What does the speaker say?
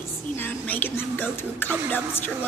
You know, and making them go through cum dumpster.